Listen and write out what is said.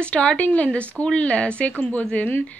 ஸ்டார்டிங்கில் இந்த ஸ்கூலில் சேர்க்கும்போது.